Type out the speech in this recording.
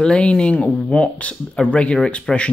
Explaining what a regular expression